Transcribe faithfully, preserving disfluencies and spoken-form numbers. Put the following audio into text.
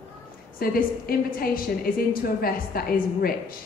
So this invitation is into a rest that is rich.